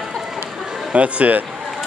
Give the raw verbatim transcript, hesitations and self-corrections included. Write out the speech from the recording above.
That's it.